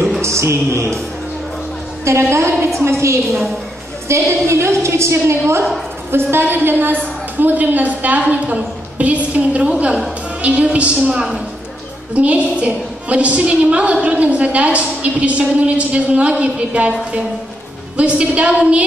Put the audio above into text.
Ксении. Дорогая Ольга Тимофеевна, за этот нелегкий учебный год вы стали для нас мудрым наставником, близким другом и любящей мамой. Вместе мы решили немало трудных задач и перешагнули через многие препятствия. Вы всегда умели.